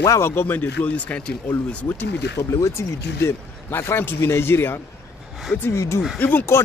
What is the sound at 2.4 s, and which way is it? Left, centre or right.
Speech, left.